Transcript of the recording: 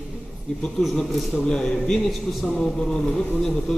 І потужно представляє Вінницьку самооборону. От вони готові.